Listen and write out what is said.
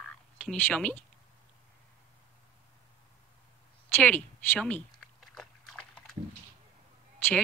Can you show me? Charity, show me. Charity.